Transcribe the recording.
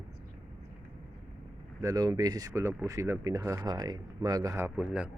Dalawang beses ko lang po silang pinakakain, maga hapon lang.